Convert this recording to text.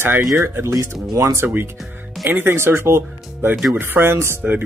Entire year, at least once a week. Anything sociable that I do with friends, that I do.